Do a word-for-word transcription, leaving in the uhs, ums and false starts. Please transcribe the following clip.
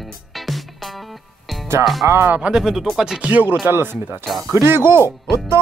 자, 아, 반대편도 똑같이 기역으로 잘랐습니다. 자, 그리고 어떤